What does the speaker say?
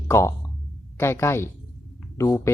เกาะใกล้ๆ ดูเป